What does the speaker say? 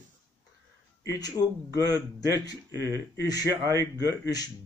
И чӀуг а, и ши Ӏайг а уьш.